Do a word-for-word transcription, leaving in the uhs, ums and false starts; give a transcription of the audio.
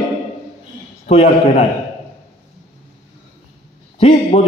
তৈয়ার কেনাই। ঠিক।